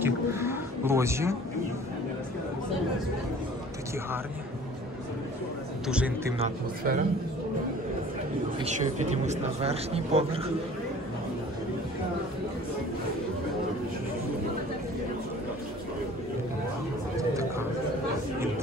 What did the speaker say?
Ложі. Такі гарні. Дуже інтимна атмосфера. Якщо я піднімусь на верхній поверх, така.